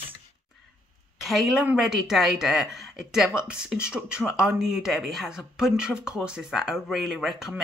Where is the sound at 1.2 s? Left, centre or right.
Centre.